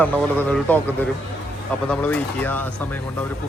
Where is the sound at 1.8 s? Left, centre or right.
Centre.